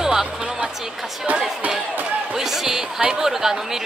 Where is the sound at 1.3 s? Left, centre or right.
Right.